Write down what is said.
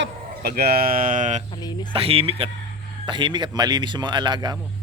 Pag Malinis. tahimik at malinis yung mga alaga mo.